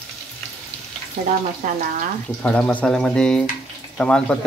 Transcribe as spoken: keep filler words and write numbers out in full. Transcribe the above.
खडा मसाला. खडा मसाल्यामध्ये तमालपत्र.